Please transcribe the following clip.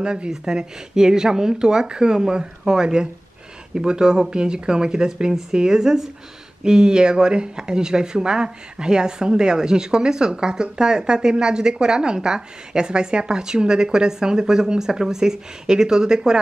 Na vista, né? E ele já montou a cama, olha. E botou a roupinha de cama aqui das princesas. E agora a gente vai filmar a reação dela. A gente começou, o quarto tá terminado de decorar não, tá? Essa vai ser a parte 1 da decoração, depois eu vou mostrar pra vocês ele todo decorado.